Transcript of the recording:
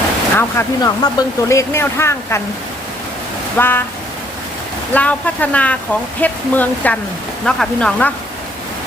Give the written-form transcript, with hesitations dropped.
เอาค่ะพี่น้องมาเบิ่งตัวเลขแนวทางกัน ว่า ลาวพัฒนาของเพชรเมืองจันทร์เนาะค่ะพี่น้องเนาะ